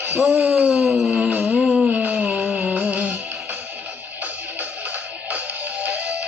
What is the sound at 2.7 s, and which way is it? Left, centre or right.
Music, right.